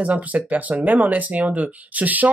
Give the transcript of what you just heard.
Pour cette personne, même en essayant de se changer.